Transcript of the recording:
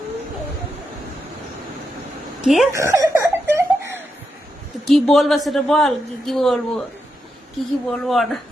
কি কি বলবো সেটা বল। কি কি বলবো, কি কি বলবো অর্ডার?